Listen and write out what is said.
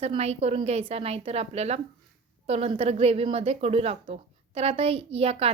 नाही करून घ्यायचा, नाहीतर आपल्याला तो नंतर ग्रेव्हीमध्ये कडू लागतो. तर आता या.